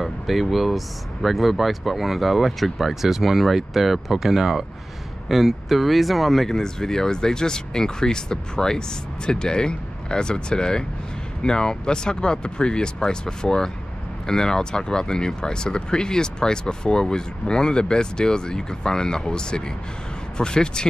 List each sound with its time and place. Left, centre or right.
0.0 s speech: centre
6.6 s speech: centre